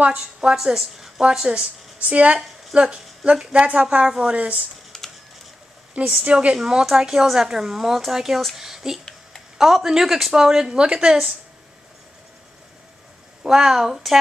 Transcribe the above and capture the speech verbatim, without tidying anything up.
Watch, watch this, watch this. See that? Look, look, that's how powerful it is. And he's still getting multi-kills after multi-kills. The, oh, the nuke exploded. Look at this. Wow.